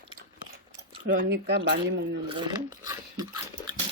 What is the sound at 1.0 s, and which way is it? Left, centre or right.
Speech, right.